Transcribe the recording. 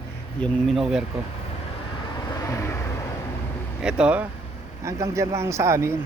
Yung minower ko. Ito, hanggang dyan lang sa amin.